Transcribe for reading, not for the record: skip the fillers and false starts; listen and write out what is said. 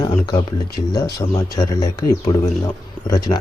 అనకాపల్లి జిల్లా సమాచార లేఖ ఇప్పుడు విందాం. రచన.